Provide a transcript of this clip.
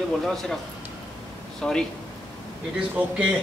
बोल रहा हूँ सिर्फ sorry. It is okay.